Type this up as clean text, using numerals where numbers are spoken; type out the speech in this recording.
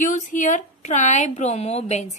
Gives here tribromobenzene.